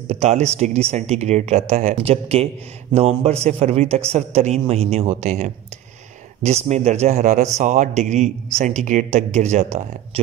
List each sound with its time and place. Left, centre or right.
0.1 s a man's voice: right